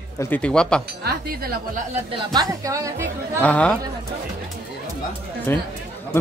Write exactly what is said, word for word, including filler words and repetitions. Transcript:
El titiguapa. Ah, sí, de, la bola, la, de las bases que van así cruzadas. Ajá. Sí.